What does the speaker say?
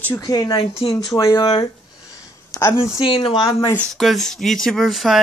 2K19 trailer. I've been seeing a lot of my good YouTuber friends.